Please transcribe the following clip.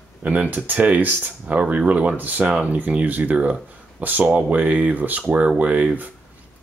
And then to taste, however you really want it to sound, you can use either a saw wave, a square wave.